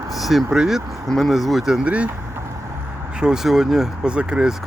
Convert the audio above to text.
Всім привіт! Мене звуть Андрій. Йшов сьогодні по Закревську.